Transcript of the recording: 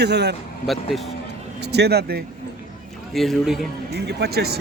30,000. 32. छह दाते. ये जोड़ी के? इनके 85.